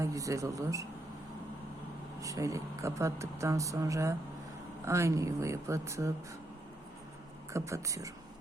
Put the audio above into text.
Güzel olur. Şöyle kapattıktan sonra aynı yuvaya batıp kapatıyorum.